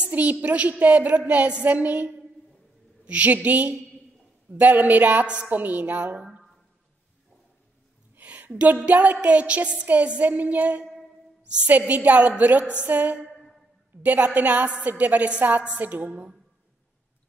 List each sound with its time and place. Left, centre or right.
0.0 s a woman's voice: right
8.2 s a woman's voice: right
13.3 s a sound: centre
14.0 s a woman's voice: right
16.1 s speech: centre